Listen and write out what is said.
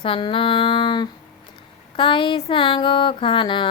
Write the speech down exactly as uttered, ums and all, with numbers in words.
सन्न काही सांगो खान.